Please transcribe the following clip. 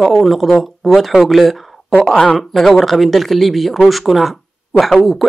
Oo uu noqdo quwad xoog leh oo aan laga warqabin dalka Libiya. Ruushkuna waxa uu ku.